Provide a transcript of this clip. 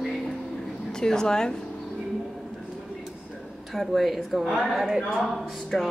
Two's live. Todd Way is going at it strong.